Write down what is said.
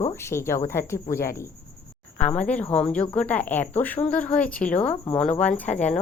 সেই জগদ্ধাত্রী পূজারই। আমাদের হোমযজ্ঞটা এত সুন্দর হয়েছিল, মনোবাঞ্ছা যেন।